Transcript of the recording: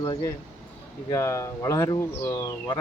ಹಾಗೆ ಈಗ ಒಳಹರಿವು ಹೊರ.